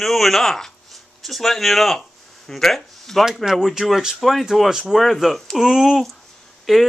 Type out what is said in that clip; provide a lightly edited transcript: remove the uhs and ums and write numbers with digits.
Ooh and ah. Just letting you know. Okay? Bikeman, would you explain to us where the ooh is?